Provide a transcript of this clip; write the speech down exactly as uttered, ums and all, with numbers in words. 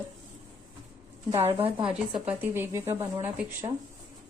डाळ भात, भाजी, चपाती वेगवेगळं बनवण्यापेक्षा.